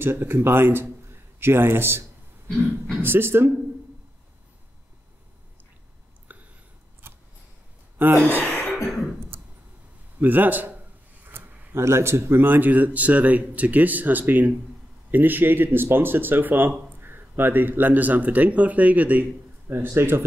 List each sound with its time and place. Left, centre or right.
0.0 s a man's voice: right
6.3 s a sound: right
8.3 s gasp: left
10.2 s speech: right
19.7 s speech: right